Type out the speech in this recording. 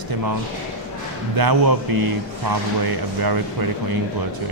That will be probably a very critical input to